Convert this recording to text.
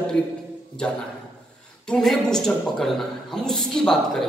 Trip जाना है, तुम्हें बूस्टर पकड़ना है, हम उसकी बात करें।